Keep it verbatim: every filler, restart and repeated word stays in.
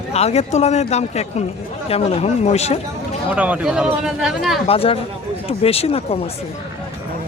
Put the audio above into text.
আগের তুলনায় দাম কি এখন কেমন এখন মহিষের? মোটামুটি ভালো। বাজার একটু বেশি না কম আছে?